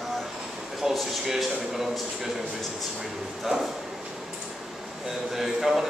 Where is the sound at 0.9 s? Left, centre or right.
Centre.